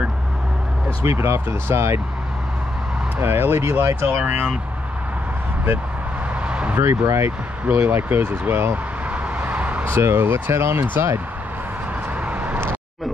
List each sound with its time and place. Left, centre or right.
1.0 s speech: right
3.2 s speech: right
4.2 s speech: right
6.4 s a sound: right
6.8 s speech: right
7.6 s speech: right
7.9 s speech: right
9.4 s a sound: right
9.9 s speech: right
10.2 s speech: right
12.3 s vehicle: right